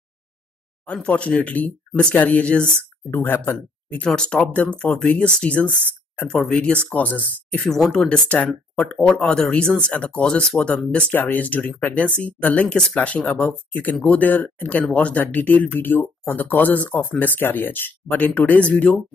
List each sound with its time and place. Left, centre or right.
1.0 s speech: centre
3.1 s speech: left
3.9 s speech: centre
7.7 s speech: centre